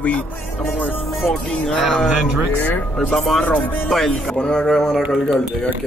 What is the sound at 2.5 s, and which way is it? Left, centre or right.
Speech, left.